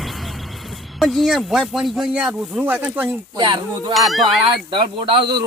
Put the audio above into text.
યાર ભોંય પડી ગયો યાર, રોજનું વાયકન તો અહીં. યાર, હું તો આ ધોળા ધળ બોડાવ તો.